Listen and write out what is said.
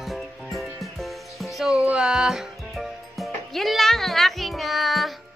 So, yun lang ang aking